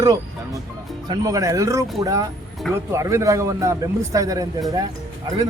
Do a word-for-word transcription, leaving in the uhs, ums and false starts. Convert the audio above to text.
ಷಣ್ಮುಗಣ ಎಲ್ಲರೂ ಕೂಡ ಇವತ್ತು ಅರವಿಂದ್ ರಾಘವನ್ನ ಬೆಂಬಲಿಸ್ತಾ ಇದ್ದಾರೆ ಅಂತ ಹೇಳಿದ್ರೆ ಅರವಿಂದ್.